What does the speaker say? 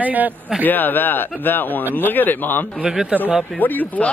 Yeah, that one. Look at it, Mom. Look at the puppy. What are you